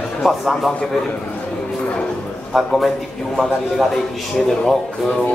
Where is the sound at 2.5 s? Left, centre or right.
Centre.